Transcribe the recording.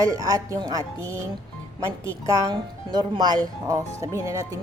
At yung ating mantikang normal. O, sabihin na natin.